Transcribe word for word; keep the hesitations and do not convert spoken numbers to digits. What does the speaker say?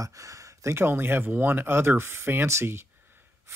I think I only have one other fancy